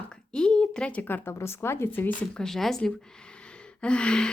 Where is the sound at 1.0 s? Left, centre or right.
Left.